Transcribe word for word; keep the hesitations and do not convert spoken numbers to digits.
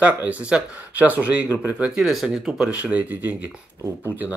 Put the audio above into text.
Так, а если сяк, сейчас уже игры прекратились, они тупо решили эти деньги у Путина.